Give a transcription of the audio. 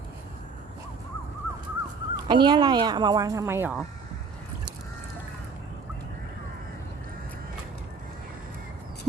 อันนี้อะไรอะเอามาวางทำไมหรอ?